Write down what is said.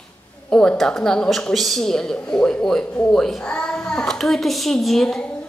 Вот так на ножку сели. Ой, ой, ой. А кто это сидит?